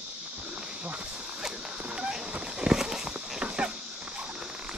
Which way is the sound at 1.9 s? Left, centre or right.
Right.